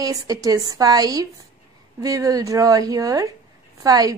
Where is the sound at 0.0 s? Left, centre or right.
Centre.